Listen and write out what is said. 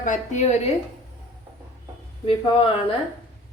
പറ്റിയ ഒരു വിഭവമാണ്.